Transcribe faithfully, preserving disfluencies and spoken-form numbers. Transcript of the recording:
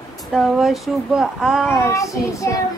तव शुभ आशिष.